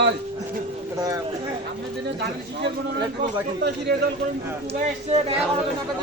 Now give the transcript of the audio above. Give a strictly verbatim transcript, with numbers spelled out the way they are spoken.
সামনের দিনে ধানের শীষের মনোনয়ন প্রত্যাশী রেজাল্ট করুন। টুকু ভাই এসছে।